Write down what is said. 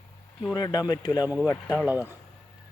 Urea ഇടാൻ പറ്റില്ല, നമുക്ക് വെട്ടാനുള്ളതാണ്.